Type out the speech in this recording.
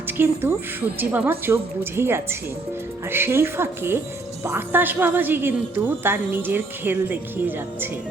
আজ কিন্তু সূর্যি মামা চোখ বুঝেই আছেন, আর সেই ফাঁকে বাতাস বাবাজি কিন্তু তার নিজের খেল দেখিয়ে যাচ্ছেন।